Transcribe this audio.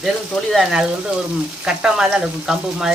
வெறும் தொளி தானே, அது வந்து ஒரு கட்டமாக தான் இருக்கும், கம்பு மாதிரி.